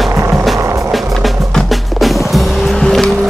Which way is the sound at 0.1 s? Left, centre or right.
Right.